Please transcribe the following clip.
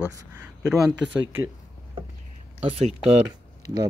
Pero antes hay que aceitar la